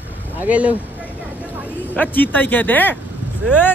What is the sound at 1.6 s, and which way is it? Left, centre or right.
Speech, centre.